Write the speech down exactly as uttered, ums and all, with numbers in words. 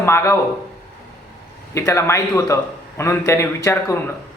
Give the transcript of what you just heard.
मागावं हे त्याला माहीत होतं, म्हणून त्याने विचार करून.